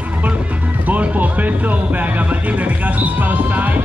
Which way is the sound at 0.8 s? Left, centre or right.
Right.